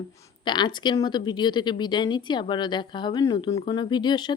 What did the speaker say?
তা আজকের মতো ভিডিও থেকে বিদায় নিচ্ছি, আবারও দেখা হবে নতুন কোনো ভিডিওর সাথে।